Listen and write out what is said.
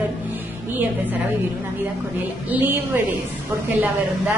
Y empezar a vivir una vida con Él libres, porque la verdad